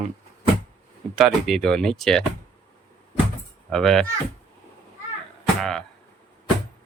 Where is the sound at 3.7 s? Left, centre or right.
Centre.